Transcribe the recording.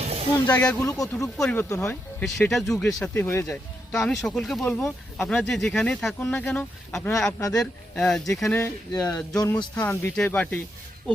কোন জায়গাগুলো কতটুকু পরিবর্তন হয় সেটা যুগের সাথে হয়ে যায়। তো আমি সকলকে বলবো, আপনারা যে যেখানেই থাকুন না কেন, আপনারা আপনাদের যেখানে জন্মস্থান ভিটে বাটি।